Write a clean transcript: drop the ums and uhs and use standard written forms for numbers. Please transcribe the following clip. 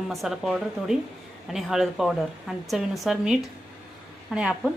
मसाला powder थोडी आणि हळद पावडर आणि चवीनुसार मीठ आणि आपण.